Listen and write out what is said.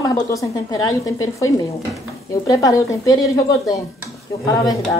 Mas botou sem temperar e o tempero foi meu. Eu preparei o tempero e ele jogou dentro. Eu falo a verdade.